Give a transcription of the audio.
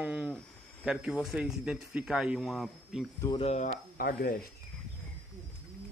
Quero que vocês identifiquem aí uma pintura agreste.